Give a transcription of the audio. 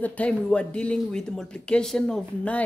The time we were dealing with multiplication of 9.